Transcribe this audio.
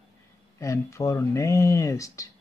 N for nest.